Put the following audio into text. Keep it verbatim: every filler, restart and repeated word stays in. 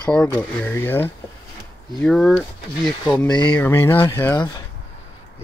Cargo area. Your vehicle may or may not have.